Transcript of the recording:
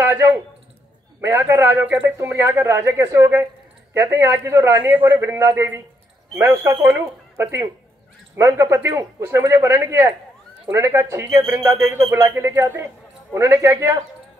राजा हूँ, मैं यहाँ का राजा हूँ। कहते तुम यहाँ का राजा कैसे हो गए? कहते हैं यहाँ की जो रानी है कौन है? वृंदा देवी। मैं उसका कौन हूँ? पति हूँ। मैं उनका पति हूँ, उसने मुझे वर्ण किया है। उन्होंने कहा ठीक है, वृंदा देवी को बुला के लेके आते। उन्होंने क्या किया?